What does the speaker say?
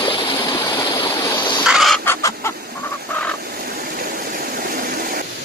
(no speech)